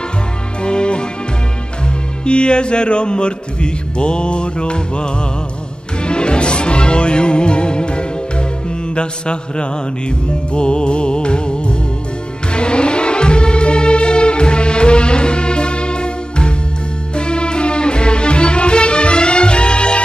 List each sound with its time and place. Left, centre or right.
0.6 s music: left
2.2 s speech: left
6.0 s music: left